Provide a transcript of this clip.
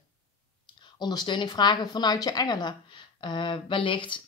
Ondersteuning vragen vanuit je engelen. Wellicht.